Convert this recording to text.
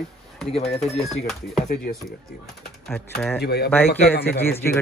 देखिए भाई ऐसे जीएसटी कटती है, ऐसे जीएसटी कटती है। अच्छा है जी भाई, भाई की ऐसे जीएसटी।